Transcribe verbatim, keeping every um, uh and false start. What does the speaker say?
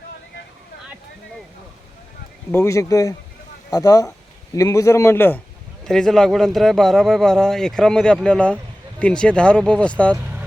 बघू शकतोय. आता लिंबू जर म्हटलं तर याचं लागवड अंतर आहे बारा बाय बारा. एकरामध्ये आपल्याला तीनशे दहा रोपं बसतात.